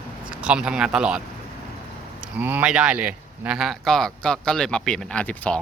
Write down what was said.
คอมทำงานตลอด ไม่ได้เลยนะฮะก็เลยมาเปลี่ยนเป็น R12